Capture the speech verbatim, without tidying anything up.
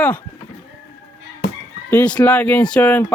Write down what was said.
Please like and share and